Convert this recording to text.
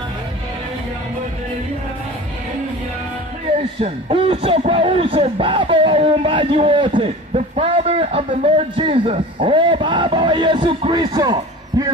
Creation. Uso kwa uso, Baba wa uumbaji wote, The Father of the Lord Jesus. Oh, Baba wa Yesu Kristo. He